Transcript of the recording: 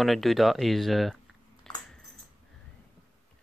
I'm going to do that is